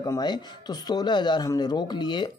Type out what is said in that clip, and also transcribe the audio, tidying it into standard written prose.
कमाए, तो 16,000 हमने रोक लिए।